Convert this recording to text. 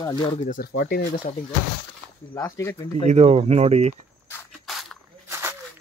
ಅಲ್ಲಿವರೆಗೂ ಇದೆ ಸರ್. 14 ಇದೆ ಸ್ಟಾರ್ಟಿಂಗು, ಲಾಸ್ಟಿಗೆ 25. ಇದು ನೋಡಿ.